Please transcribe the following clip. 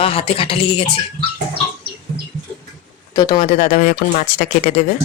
হাতে কাটা লেগে গেছে। তো তোমাদের দাদাভাই এখন মাছটা কেটে দেবে।